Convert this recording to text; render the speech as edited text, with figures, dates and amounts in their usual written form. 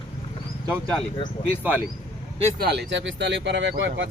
44, 45, 45 છે, 45 ઉપર હવે કોઈ.